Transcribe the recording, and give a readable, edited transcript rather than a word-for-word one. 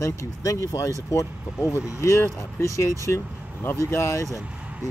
Thank you. Thank you for all your support for over the years. I appreciate you. I love you guys, and be